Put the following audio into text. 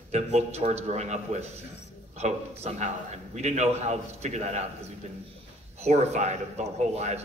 That looked towards growing up with hope somehow. And we didn't know how to figure that out because we've been horrified of our whole lives.